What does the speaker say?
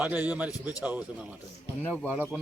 ભાગ લે એવી અમારી શુભેચ્છાઓ છે એમના માટે. અન્ય બાળકોને.